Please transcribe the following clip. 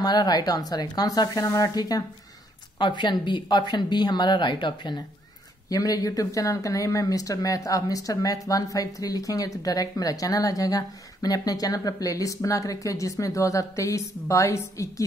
हमारा right answer है। कौन सा ऑप्शन हमारा ठीक है? Option B, option B हमारा राइट ऑप्शन है। ये मेरे यूट्यूब चैनल का नेम है मिस्टर मैथ। आप मिस्टर मैथ 153 लिखेंगे तो डायरेक्ट मेरा चैनल आ जाएगा। मैंने अपने चैनल पर प्लेलिस्ट बना कर रखी है जिसमें 2023, 22, 21।